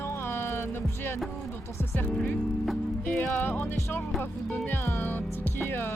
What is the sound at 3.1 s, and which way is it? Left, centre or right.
Music, left.